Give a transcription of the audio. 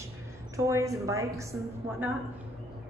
Toys and bikes and whatnot.